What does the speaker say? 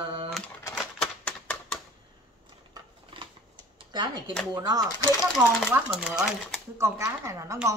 Cá này Kim mua nó thấy nó ngon quá mọi người ơi. Cái con cá này là nó ngon.